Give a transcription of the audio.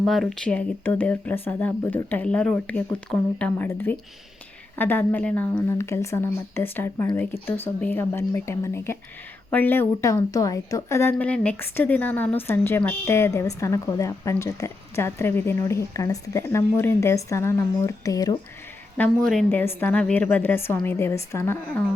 ರುಚಿಯಾಗಿತ್ತು ದೇವ್ರ ಪ್ರಸಾದ. ಹಬ್ಬದ ಊಟ ಎಲ್ಲರೂ ಒಟ್ಟಿಗೆ ಕೂತ್ಕೊಂಡು ಊಟ ಮಾಡಿದ್ವಿ. ಅದಾದಮೇಲೆ ನಾನು ನನ್ನ ಕೆಲಸನ ಮತ್ತೆ ಸ್ಟಾರ್ಟ್ ಮಾಡಬೇಕಿತ್ತು. ಸೊ ಬೇಗ ಬಂದುಬಿಟ್ಟೆ ಮನೆಗೆ. ಒಳ್ಳೆ ಊಟ ಅಂತೂ ಆಯಿತು. ಅದಾದಮೇಲೆ ನೆಕ್ಸ್ಟ್ ದಿನ ನಾನು ಸಂಜೆ ಮತ್ತೆ ದೇವಸ್ಥಾನಕ್ಕೆ ಹೋದೆ ಅಪ್ಪನ ಜೊತೆ. ಜಾತ್ರೆ ಬೀದಿ ನೋಡಿ ಹೇಗೆ ಕಾಣಿಸ್ತಿದೆ. ನಮ್ಮೂರಿನ ದೇವಸ್ಥಾನ, ನಮ್ಮೂರ ತೇರು, ನಮ್ಮೂರಿನ ದೇವಸ್ಥಾನ ವೀರಭದ್ರ ಸ್ವಾಮಿ ದೇವಸ್ಥಾನ.